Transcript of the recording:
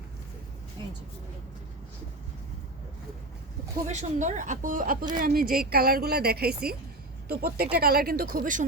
এই যে খুবই সুন্দর। আপুদের আমি যেই কালারগুলো দেখাইছি, তো প্রত্যেকটা কালার কিন্তু খুবই সুন্দর।